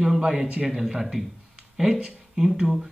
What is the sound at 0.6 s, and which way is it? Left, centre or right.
Speech, centre.